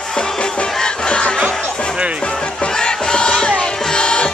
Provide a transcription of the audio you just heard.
There you go.